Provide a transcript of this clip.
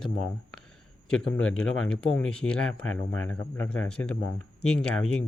สมอง จุดกำเนิดอยู่ระหว่างนิ้วโป้งนิ้วชี้ลากผ่านลงมานะครับ ลักษณะเส้นสมองยิ่งยาวยิ่ง